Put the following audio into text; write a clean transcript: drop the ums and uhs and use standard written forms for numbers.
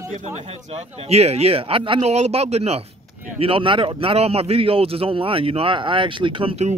Give them a heads up. Yeah. I know all about Goodenough. You know, not all my videos is online. You know, I actually come through.